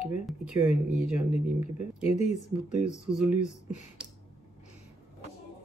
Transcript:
Gibi. İki öğün yiyeceğim dediğim gibi. Evdeyiz, mutluyuz, huzurluyuz.